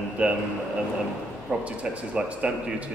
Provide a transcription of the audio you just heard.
And property taxes like stamp duty.